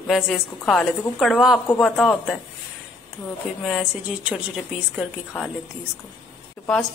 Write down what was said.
वैसे इसको खा लेती हूँ, कड़वा आपको पता होता है, तो फिर मैं ऐसे जी छोटे छोटे पीस करके खा लेती हूँ इसको। के पास।